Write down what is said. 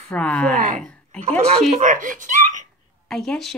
Fry. I guess she